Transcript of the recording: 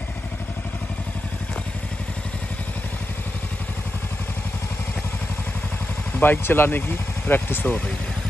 Bike चलाने की practice हो रही है।